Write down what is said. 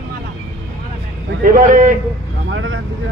এবারে।